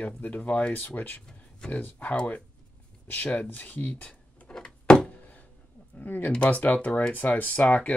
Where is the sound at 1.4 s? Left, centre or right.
Left.